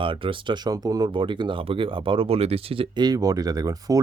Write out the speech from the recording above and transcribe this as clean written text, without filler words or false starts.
আর ড্রেসটা সম্পূর্ণ বডি কিন্তু আবারও বলে দিচ্ছি যে এই বডিটা দেখবেন ফুল।